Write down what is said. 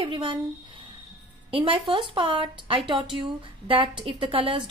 Everyone. In my first part, I taught you that if the colors